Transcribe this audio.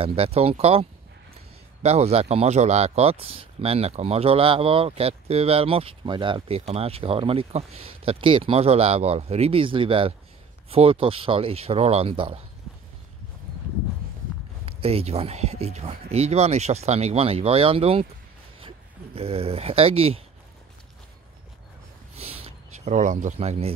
Betonka. Behozzák a mazsolákat, mennek a mazsolával, kettővel most, majd Árpék a másik, harmadika. Tehát két mazsolával, ribizlivel, foltossal és Rolanddal. Így van, így van, így van, és aztán még van egy vajandunk, Egi, és a Rolandot megnézzük.